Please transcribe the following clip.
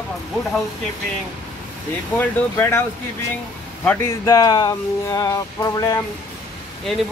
Good housekeeping. People do bad housekeeping. What is the problem? Any?